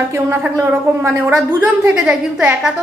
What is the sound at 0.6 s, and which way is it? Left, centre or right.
Speech, right.